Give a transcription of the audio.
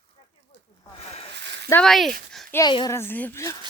Давай я ее разлеплю.